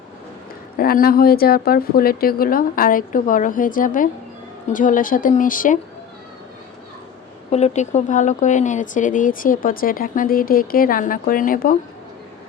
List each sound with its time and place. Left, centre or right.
0.8 s a woman's voice: left
7.5 s speech: left